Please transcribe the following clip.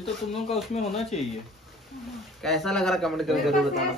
तो तुम लोगों का उसमें होना चाहिए। कैसा लग रहा कमेंट करके जरूर बताना।